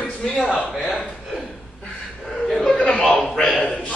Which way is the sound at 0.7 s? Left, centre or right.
Centre.